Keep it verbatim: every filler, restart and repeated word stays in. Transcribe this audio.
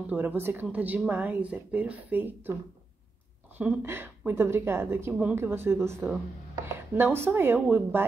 Você canta demais, é perfeito. Muito obrigada, que bom que você gostou. Não só eu, o